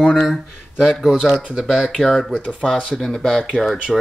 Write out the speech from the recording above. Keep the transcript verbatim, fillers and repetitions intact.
Corner that goes out to the backyard with the faucet in the backyard, so